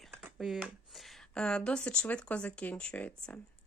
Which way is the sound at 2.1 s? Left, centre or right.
Left.